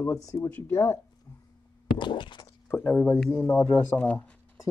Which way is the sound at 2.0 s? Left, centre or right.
Left.